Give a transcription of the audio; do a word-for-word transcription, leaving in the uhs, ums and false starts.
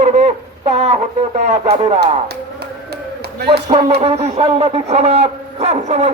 করবে, তা হতে দেওয়া যাবে না। বৈষম্য বিরোধী সাংবাদিক সমাজ সবসময়।